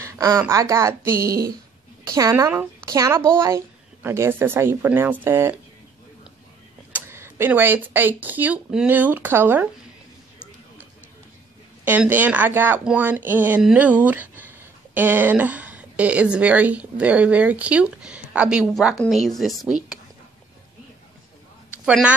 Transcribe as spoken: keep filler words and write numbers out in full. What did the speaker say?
Um, I got the Canna, Canna Boy. I guess that's how you pronounce that. But anyway, it's a cute nude color. And then I got one in nude, and it is very, very, very cute. I'll be rocking these this week. For nine.